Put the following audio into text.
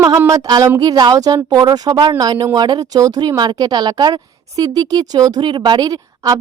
মোহাম্মদ আলমগীর রাউজান পৌরসভার ৯ নং ওয়ার্ডের চৌধুরী মার্কেট এলাকার সিদ্দিকী চৌধুরীর বাড়ির।